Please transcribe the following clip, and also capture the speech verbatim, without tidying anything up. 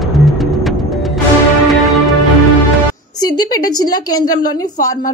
సిద్దిపేట జిల్లా కేంద్రంలోని ఫార్మర్